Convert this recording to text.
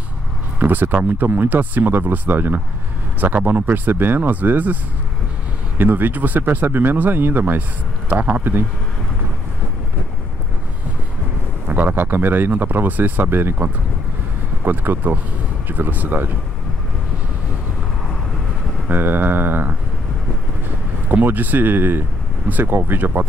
E você tá muito, muito acima da velocidade, né? Você acaba não percebendo às vezes. E no vídeo você percebe menos ainda, mas tá rápido, hein? Agora com a câmera aí não dá pra vocês saberem quanto que eu tô de velocidade. Como eu disse, não sei qual vídeo pra